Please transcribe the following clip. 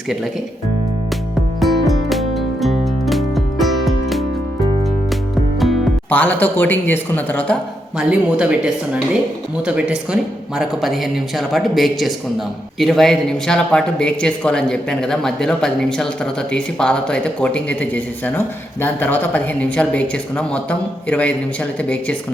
బిస్కెట్లకి. పాలతో కోటింగ్ చేసుకున్న తర్వాత మళ్ళీ మూత పెట్టేస్తానండి. మూత పెట్టేసుకొని మరొక 15 నిమిషాల పాటు బేక్ చేసుకుందాం. 25 నిమిషాల పాటు బేక్ చేసుకోవాలని చెప్పాను కదా, మధ్యలో 10 నిమిషాల తర్వాత తీసి పాలతో అయితే కోటింగ్ అయితే చేసేసాను. దాని తర్వాత 15 నిమిషాలు బేక్ చేసుకున్నాం. మొత్తం 25 నిమిషాలు అయితే బేక్ చేసుకున్నాం.